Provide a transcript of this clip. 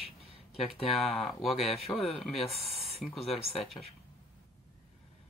Que é que tem a UHF, ou 6507, acho.